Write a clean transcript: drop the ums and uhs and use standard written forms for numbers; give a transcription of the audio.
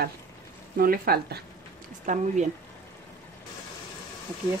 No le falta. Está muy bien. Aquí.